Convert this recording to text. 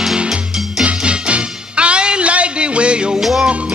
I like the way you walk.